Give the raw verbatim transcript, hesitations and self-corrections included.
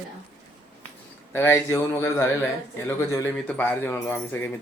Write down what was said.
तर काही जेवण वगैरे झालेलं आहे. हे लोक जेवले, मी तर बाहेर जेवण आलो. आम्ही सगळे.